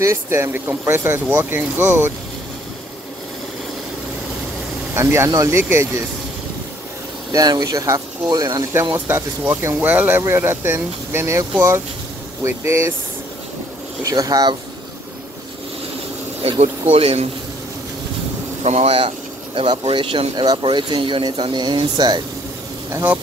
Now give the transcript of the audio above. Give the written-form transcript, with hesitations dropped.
System, the compressor is working good and there are no leakages. Then we should have cooling, and the thermostat is working well. Every other thing being equal, with this we should have a good cooling from our evaporating unit on the inside. I hope.